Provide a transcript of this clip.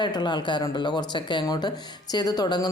ആയിട്ടുള്ള ആൾക്കാരുണ്ടല്ലോ, കുറച്ചൊക്കെ അങ്ങോട്ട് ചെയ്ത് തുടങ്ങുന്ന.